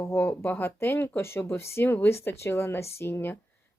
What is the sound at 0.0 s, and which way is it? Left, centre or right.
Speech, left.